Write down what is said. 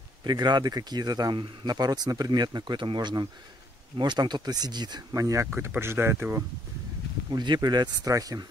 Преграды какие-то там, напороться на предмет на какой-то можно. Может, там кто-то сидит, маньяк какой-то поджидает его. У людей появляются страхи.